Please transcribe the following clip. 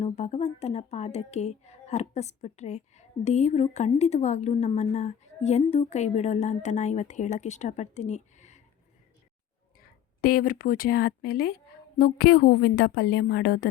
ಭಗವಂತನ ಪಾದಕ್ಕೆ ಅರ್ಪಿಸ್ಬಿಟ್ರೆ ದೇವರು ಖಂಡಿತವಾಗ್ಲೂ ನಮ್ಮನ್ನು ಎಂದೂ ಕೈ ಬಿಡೋಲ್ಲ ಅಂತ ನಾನು ಇವತ್ತು ಹೇಳೋಕ್ಕೆ ಇಷ್ಟಪಡ್ತೀನಿ. ದೇವ್ರ ಪೂಜೆ ಆದಮೇಲೆ ನುಗ್ಗೆ ಹೂವಿಂದ ಪಲ್ಯ ಮಾಡೋದನ್ನು.